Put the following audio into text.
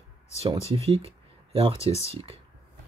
scientifiques et artistiques.